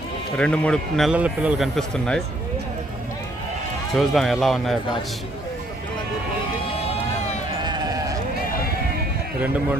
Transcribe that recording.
2-3 నెలల పిల్లలు కనిపిస్తున్నాయి. చూద్దాం ఎలా ఉన్నాయో బ్యాచ్. 2-3.